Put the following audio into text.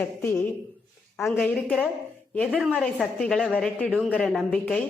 சக்தி அங்க இருக்கிற எதிர்மறை சக்திகளை விரட்டிடுங்கிற நம்பிக்கை.